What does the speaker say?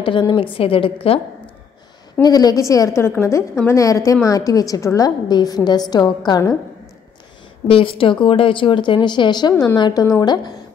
ഇതൊന്ന് മിക്സ് ചെയ്തെടുക്കുക. ഇനി ഇതിലേക്ക് ചേർത്തെടുക്കുന്നത് നമ്മൾ നേരത്തെ മാറ്റി വെച്ചിട്ടുള്ള ബീഫിന്റെ സ്റ്റോക്കാണ്. ബീഫ് സ്റ്റോക്ക് കൂടെ വെച്ച് കൊടുത്തതിന് ശേഷം നന്നായിട്ടൊന്നുകൂടെ